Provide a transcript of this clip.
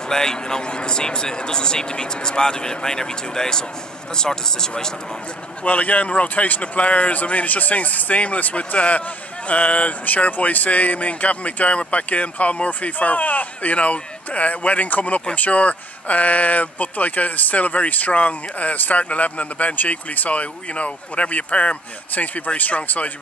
Play, you know, it doesn't seem to be as bad if you're playing every 2 days, so that's sort of the situation at the moment. Well, again, the rotation of players, I mean, it just seems seamless with Sheriff YC. I mean, Gavin McDermott back in, Paul Murphy for, you know, wedding coming up, I'm sure. But like, still a very strong starting 11 on the bench equally. So, you know, whatever you pair them, seems to be a very strong side.